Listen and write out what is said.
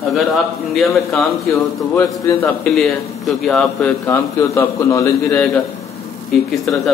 अगर आप इंडिया में काम किए हो तो वो एक्सपीरियंस आपके लिए है, क्योंकि आप काम किए हो तो आपको नॉलेज भी रहेगा कि किस तरह से।